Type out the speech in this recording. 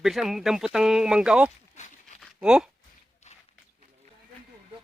Bilis ang dampot ng mangga oh. Oh.